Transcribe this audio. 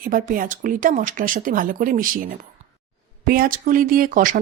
এবার পেঁয়াজ কলিটা মশলার সাথে ভালো করে মিশিয়ে নেব। পেঁয়াজ কলি দিয়ে কষানো।